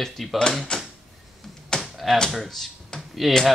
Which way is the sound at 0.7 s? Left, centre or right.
Centre.